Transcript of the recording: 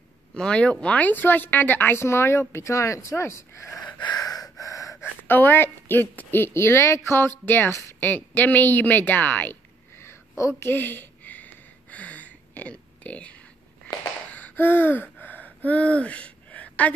Mario, why you switch under ice, Mario? Because I'm switch. Alright, you let cause death, and that means you may die. Okay. And then, I